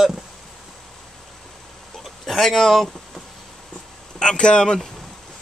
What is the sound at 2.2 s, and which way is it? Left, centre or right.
Speech, centre.